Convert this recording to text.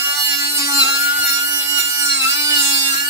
(no speech)